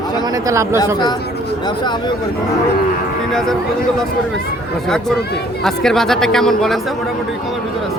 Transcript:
মানে তো লাভ লস হবে। ব্যবসা আমিও করি, কোনো 3000 পর্যন্ত লস করে বেশি এক গরুতে। আজকের বাজারটা কেমন বলেন তো? মোটামুটি কমের ভিতরে আছে।